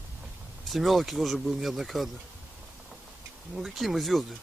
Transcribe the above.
В Семеновке тоже был неоднократно. Ну какие мы звезды?